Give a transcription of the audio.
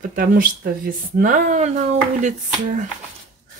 Потому что весна на улице.